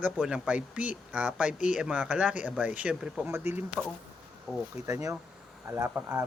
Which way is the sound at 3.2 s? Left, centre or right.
Right.